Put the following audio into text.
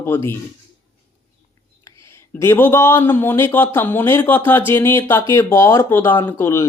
দ্রৌপদী। দেবগণ মনের কথা জেনে তাকে বর প্রদান করলেন।